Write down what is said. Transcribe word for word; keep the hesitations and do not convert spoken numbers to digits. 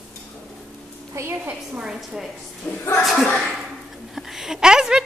Put your hips more into it. Ezra.